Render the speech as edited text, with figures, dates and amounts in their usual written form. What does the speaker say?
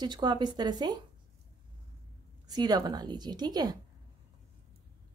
Stitch को आप इस तरह से सीधा बना लीजिए, ठीक है।